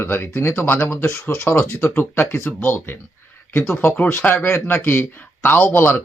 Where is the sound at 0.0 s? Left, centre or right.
Left.